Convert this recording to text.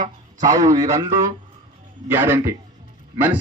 చావు, ఈ రెండు గ్యారంటీ. మనిషి.